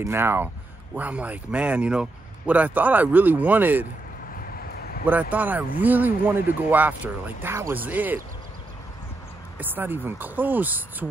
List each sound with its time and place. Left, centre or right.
0.0 s speech: right
0.9 s speech: right
5.0 s speech: right
9.6 s speech: right